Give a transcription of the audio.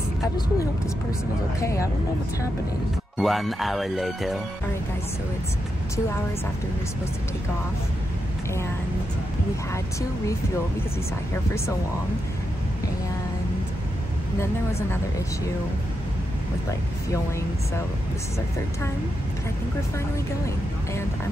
I just really hope this person is okay. I don't know what's happening. 1 hour later. Alright guys, so it's 2 hours after we were supposed to take off, and we had to refuel because we sat here for so long. And then there was another issue with like fueling, so this is our third time, but I think we're finally going, and I'm